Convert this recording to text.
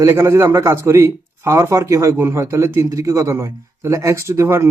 তাহলে এখানে যদি আমরা কাজ করি, পাওয়ার পাওয়ার কি হয়? গুণ হয়। তাহলে তিন ত্রিকে কত? নয়। তাহলে x to the power.